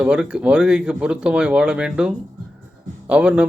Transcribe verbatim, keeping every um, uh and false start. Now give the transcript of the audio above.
வருகைக்கு பொருத்தமாய் வாழ வேண்டும். அவர் நம்.